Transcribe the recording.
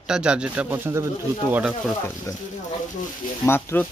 যার যেটা পছন্দ হবে দ্রুত অর্ডার করে ফেলবেন। মাত্র।